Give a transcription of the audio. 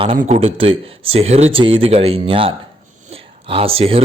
പണം കൊടുത്ത് സിഹ്ർ ചെയ്ത് കഴിഞ്ഞാൽ ആ സിഹ്ർ